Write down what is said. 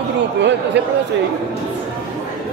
Grupo, eu vou dizer pra vocês.